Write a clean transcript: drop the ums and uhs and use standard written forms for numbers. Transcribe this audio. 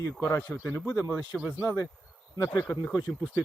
Її укорачувати не будемо, але щоб ви знали, наприклад, ми хочемо пустити.